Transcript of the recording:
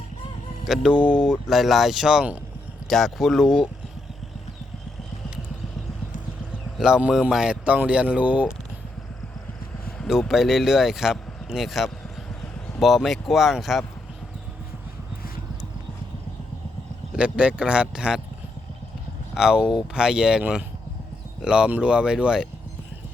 ก็ดูหลายๆช่องจากผู้รู้ เรามือใหม่ต้องเรียนรู้ ดูไปเรื่อยๆครับ นี่ครับ บ่อไม่กว้างครับ เล็กๆกระทัดฮัด เอาผ้าแยงล้อมรั้วไว้ด้วย